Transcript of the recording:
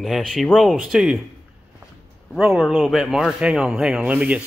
Now she rolls too. Roll her a little bit, Mark. Hang on, hang on. Let me get